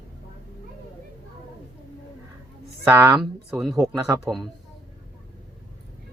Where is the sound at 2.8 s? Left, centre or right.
Centre.